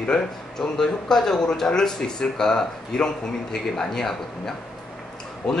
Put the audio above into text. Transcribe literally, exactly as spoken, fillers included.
좀 더 효과적으로 자를 수 있을까, 이런 고민 되게 많이 하거든요. 오늘.